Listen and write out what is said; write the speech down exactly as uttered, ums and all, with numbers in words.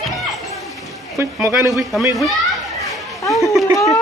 Pui, makan pui, kami pui.